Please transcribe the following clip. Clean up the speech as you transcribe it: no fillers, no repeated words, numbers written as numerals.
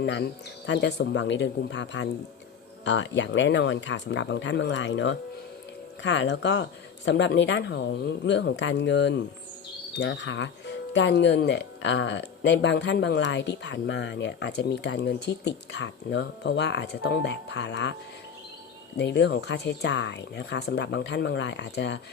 นั้นท่านจะสมหวังในเดือนกุมภาพันธ์อย่างแน่นอนค่ะสำหรับบางท่านบางรายเนาะ ค่ะแล้วก็สำหรับในด้านของเรื่องของการเงิน นะคะการเงินเนี่ย ในบางท่านบางรายที่ผ่านมาเนี่ยอาจจะมีการเงินที่ติดขัดเนาะเพราะว่าอาจจะต้องแบกภาระ ในเรื่องของค่าใช้จ่ายนะคะสำหรับบางท่านบางรายอาจจะ